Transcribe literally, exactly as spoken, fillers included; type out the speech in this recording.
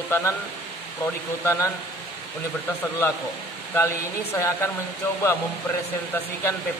Kehutanan, Prodi Kehutanan Universitas Tadulako. Kali ini saya akan mencoba mempresentasikan P.